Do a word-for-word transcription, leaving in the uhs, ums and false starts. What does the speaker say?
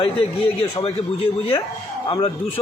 বাড়িতে গিয়ে গিয়ে সবাইকে বুঝিয়ে বুঝিয়ে আমরা দুশো।